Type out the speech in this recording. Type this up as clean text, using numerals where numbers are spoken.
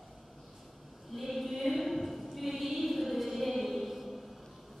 Lecture du livre de Jérémie.